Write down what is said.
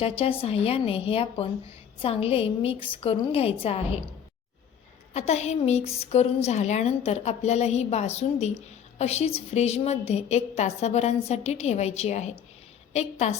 चमच्याच्या साहाय्याने हे आपण चांगले मिक्स करून घ्यायचं आहे. आता हे मिक्स करून झाल्यानंतर आपल्याला ही बासुंदी अशीच फ्रीजमध्ये एक तासाभरांसाठी ठेवायची आहे. एक तास.